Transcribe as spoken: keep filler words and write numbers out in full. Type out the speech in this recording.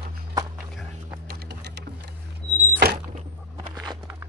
Got it.